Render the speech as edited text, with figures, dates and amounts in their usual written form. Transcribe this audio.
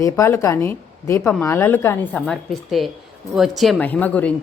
దీపాలు కానీ దీపమాలలు కానీ సమర్పిస్తే వచ్చే మహిమ గురించి.